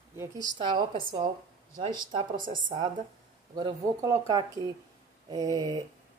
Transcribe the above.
E aqui está, ó, pessoal, já está processada. Agora eu vou colocar aqui.